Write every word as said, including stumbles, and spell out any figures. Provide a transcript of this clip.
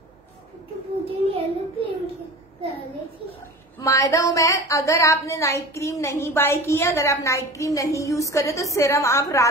मायदा उमैर, अगर आपने night cream नहीं बाय की है, अगर आप नाइट क्रीम नहीं यूज कर रहे तो सीरम आप रात।